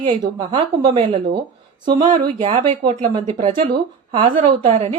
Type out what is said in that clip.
5 మహాకుంభమేళలో సుమారు 50 కోట్ల మంది ప్రజలు హాజరవుతారని.